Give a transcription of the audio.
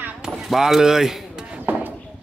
บานเลย